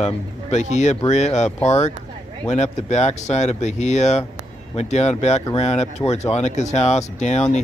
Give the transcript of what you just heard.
Bahia Park, went up the back side of Bahia, went down and back around up towards Annika's house, down the